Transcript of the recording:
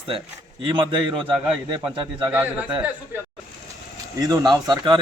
ಈ ಮಧ್ಯೆ ಇರೋ ಜಾಗ ಇದೇ ಪಂಚಾಯತಿ ಜಾಗ ಆಗಿರುತ್ತೆ. ಇದು ನಾವು ಸರ್ಕಾರಿ.